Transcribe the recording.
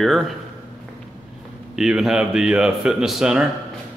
Here, you even have the fitness center.